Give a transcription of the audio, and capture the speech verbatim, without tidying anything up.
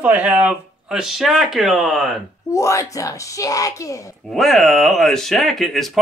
I have a shacket on. What's a shacket? Well, a shacket is part